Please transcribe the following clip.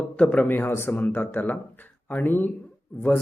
प्रमेह असं म्हणतात त्याला. आणि वजन.